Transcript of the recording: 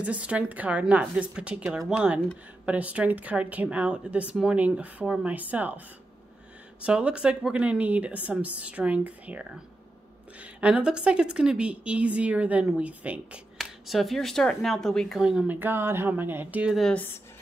A strength card, not this particular one, but a strength card came out this morning for myself. So it looks like we're going to need some strength here. And it looks like it's going to be easier than we think. So if you're starting out the week going, oh my God, how am I going to do this?